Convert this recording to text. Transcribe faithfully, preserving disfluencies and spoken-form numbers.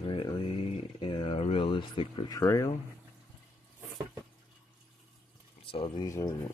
Really uh, realistic portrayal. So these are